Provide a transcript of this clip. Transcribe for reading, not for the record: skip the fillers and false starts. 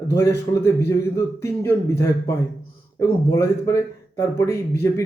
2016-তে BJP কিন্তু 3 জন বিধায়ক পায় এবং বলা যেতে পারে তারপরেই বিজেপির।